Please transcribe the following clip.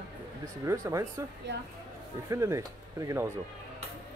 Ein bisschen größer, meinst du? Ja. Ich finde nicht. Ich finde genauso.